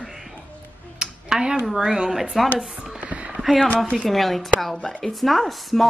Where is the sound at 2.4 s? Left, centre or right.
Centre.